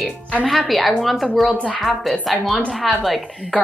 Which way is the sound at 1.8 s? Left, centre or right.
Centre.